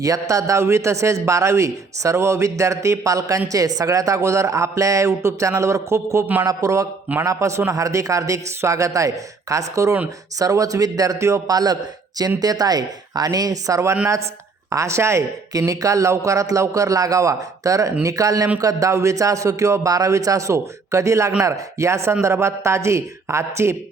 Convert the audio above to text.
इयत्ता 10वी तसेच 12वी सर्व विद्यार्थी पालकांचे सगळ्यात अगोदर आपल्या या यूट्यूब चॅनलवर खूप खूप मनापूर्वक मनापासून हार्दिक हार्दिक स्वागत आहे. खास करून सर्वच विद्यार्थी व पालक चिंतेत आहे आणि सर्वांनाच आशा आहे की निकाल लवकरात लवकर लागावा. तर निकाल नेमकं 10वीचा असो किंवा 12वीचा असो, कधी लागणार या संदर्भात ताजी आजची.